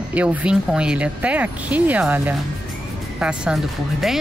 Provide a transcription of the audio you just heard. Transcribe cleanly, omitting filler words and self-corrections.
Eu vim com ele até aqui, olha, passando por dentro.